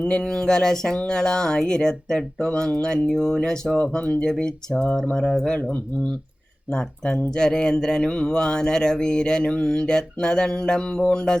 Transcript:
പൊന്നിൻ കലശങ്ങളായിരത്തെട്ടുമങ്ങന്യൂനശോഭം ജപിച്ചാർ മറകളും. നക്തഞ്ചരേന്ദ്രനും വാനരവീരനും രത്നദണ്ഡം പൂണ്ട.